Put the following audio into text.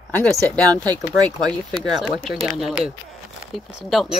I'm going to sit down and take a break while you figure out what you're going to do. People don't.